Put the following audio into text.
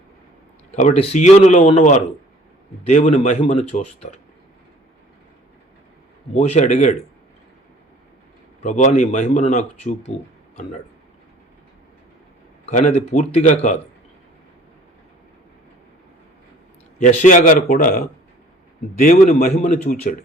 కాబట్టి సీయోనులో ఉన్నవారు దేవుని మహిమను చూస్తారు. మోషే అడిగాడు, ప్రభా నీ మహిమను నాకు చూపు అన్నాడు. కానీ అది పూర్తిగా కాదు. యెషయా గారు కూడా దేవుని మహిమను చూచాడు.